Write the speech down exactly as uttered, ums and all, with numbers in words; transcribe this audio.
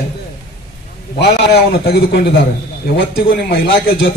ಬಹಳ ಅವನು ತೆಗೆದುಕೊಂಡಿದ್ದಾರೆ. ಯಾವತ್ತಿಗೂ ನಿಮ್ಮ ಇಲಾಖೆ ಜೊತೆ.